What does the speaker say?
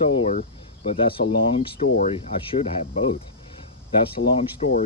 Solar, but that's a long story. I should have both. That's a long story.